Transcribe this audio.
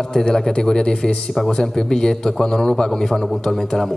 Parte della categoria dei fessi, pago sempre il biglietto e quando non lo pago mi fanno puntualmente la multa.